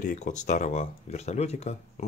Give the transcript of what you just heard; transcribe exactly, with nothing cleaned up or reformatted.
От старого вертолетика.